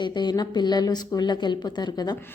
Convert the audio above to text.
అయితే అయినా పిల్లలు స్కూల్లోకి వెళ్ళిపోతారు కదా.